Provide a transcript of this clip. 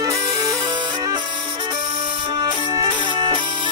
(no speech)